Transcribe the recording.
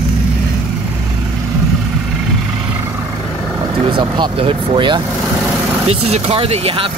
What I'll do is I'll pop the hood for you. This is a car that you have